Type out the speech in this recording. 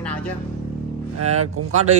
Nào chưa? Cũng có đi.